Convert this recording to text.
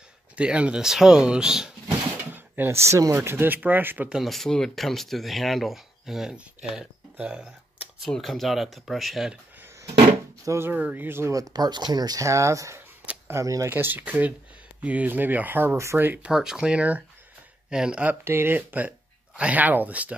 The end of this hose, and it's similar to this brush, but then the fluid comes through the handle, and then the fluid comes out at the brush head. Those are usually what the parts cleaners have. I mean, I guess you could use maybe a Harbor Freight parts cleaner and update it, but I had all this stuff.